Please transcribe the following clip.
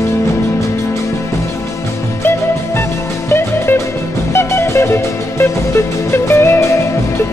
(no speech)